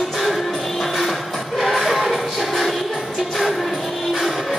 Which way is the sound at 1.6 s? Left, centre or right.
Centre.